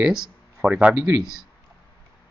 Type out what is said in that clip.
Is 45 degrees.